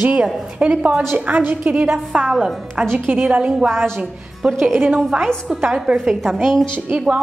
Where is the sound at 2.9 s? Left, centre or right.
Right.